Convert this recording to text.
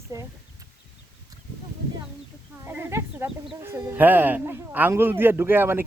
হ্যাঁ, আঙ্গুল দিয়ে ঢুকে মানে।